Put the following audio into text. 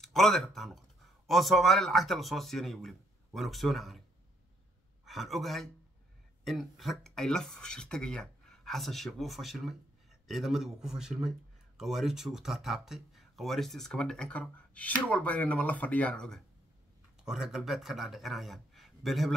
Qoladay rabta ha noqoto oo Soomaali lacagta lasoo siinayo weliba. Waan ogsoonaha aniga, waxaan ogahay in rag ay la shirtagayaan. Xasan Sheekh wuu fashilmay, ciidamadii wuu ku fashilmay, qawaariijtii uu taataabtay, qawaariijtii iskama dhicin karo. Shir walba inay niman la fadhiyaan ogahay oo reer galbeed ka dhaadhicinayaan belhebla.